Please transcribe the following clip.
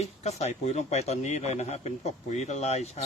ก็ใส่ปุ๋ยลงไปตอนนี้เลยนะฮะเป็นพวกปุ๋ยละลายช้า